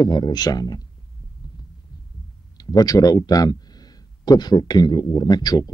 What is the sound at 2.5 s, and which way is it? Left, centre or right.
Speech, left.